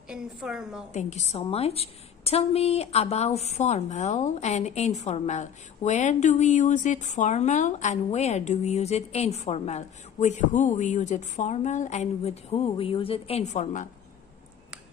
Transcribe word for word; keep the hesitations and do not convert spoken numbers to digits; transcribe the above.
Informal. Thank you so much. Tell me about formal and informal. Where do we use it formal and where do we use it informal? With who we use it formal and with who we use it informal?